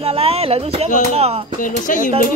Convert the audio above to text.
Nó lấy, lawv zoo siab npaum no. Luag saib yus.